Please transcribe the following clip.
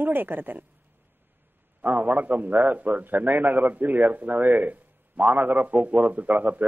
உங்களுடைய கருத்து என்ன? வணக்கம்ங்க. இப்போ சென்னை நகரத்தில் ஏற்கனவே மாநகர போக்குவரத்து கழக